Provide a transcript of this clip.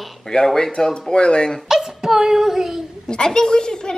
We got to wait till it's boiling. It's boiling. I think we should put